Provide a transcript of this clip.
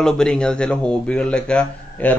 ഉപരി ഇങ്ങനത്തെ ചില ഹോബികളിലൊക്കെ.